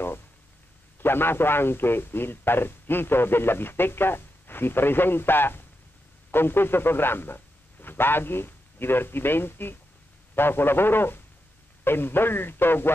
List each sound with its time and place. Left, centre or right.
1.0 s a man's voice: left